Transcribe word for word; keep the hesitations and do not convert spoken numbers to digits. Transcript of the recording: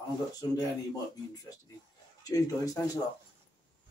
I've got some down here you might be interested in. Cheers guys, thanks a lot.